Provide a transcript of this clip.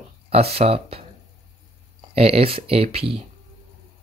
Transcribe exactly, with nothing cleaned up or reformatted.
ASAP, A S A P.